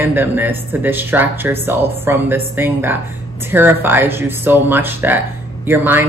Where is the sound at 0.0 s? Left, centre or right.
Centre.